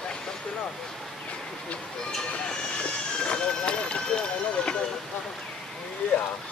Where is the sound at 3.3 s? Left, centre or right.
Left.